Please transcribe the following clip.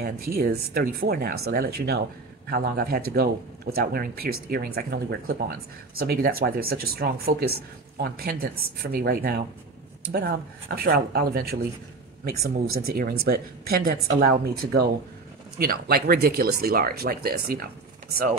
And he is 34 now, so that lets you know how long I've had to go without wearing pierced earrings. I can only wear clip-ons. So maybe that's why there's such a strong focus on pendants for me right now. But I'm sure I'll eventually make some moves into earrings. But pendants allow me to go, you know, like ridiculously large like this, you know. So.